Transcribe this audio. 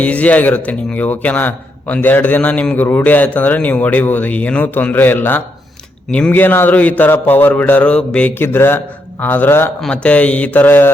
Easy ಆಗಿರುತ್ತೆ ನಿಮಗೆ, ಓಕೆನಾ? ಒಂದೆರಡು ದಿನ ನಿಮ್ಗೆ ರೂಢಿ ಆಯ್ತಂದ್ರೆ ನೀವು ಹೊಡಿಬೋದು, ಏನೂ ತೊಂದರೆ ಇಲ್ಲ. ನಿಮಗೇನಾದರೂ ಈ ಥರ ಪವರ್ ವೀಡರು ಬೇಕಿದ್ರೆ ಆದ್ರೆ ಮತ್ತು ಈ ಥರ.